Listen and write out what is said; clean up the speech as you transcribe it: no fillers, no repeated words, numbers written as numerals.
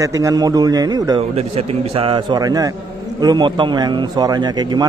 Settingan modulnya ini udah disetting bisa suaranya, lu mau tom yang suaranya kayak gimana.